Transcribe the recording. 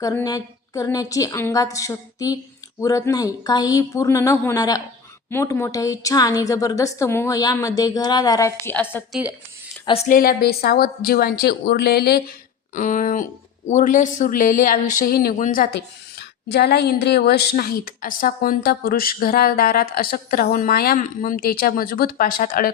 करण्याची अंगात शक्ती उरत नाही. काहीही पूर्ण न होणाऱ्या मोठमोठ्या इच्छा आणि जबरदस्त मोह यामध्ये घरादाराची आसक्ती असलेल्या बेसावध जीवांचे उरलेसुरलेले आयुष्यही निघून जाते. ज्याला इंद्रिये वश नाहीत असा कोणता पुरुष घरादारात आसक्त राहून माया ममतेच्या मजबूत पाशात.